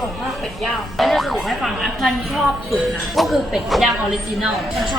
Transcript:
ร่อยมากเป็ดย่างแล้วจะสรุปให้ฟังนะมันชอบสุดนะก็คือเป็ดย่าง original ฉันชอบ.